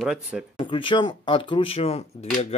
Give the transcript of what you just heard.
Брать цепь. Ключом откручиваем две гайки.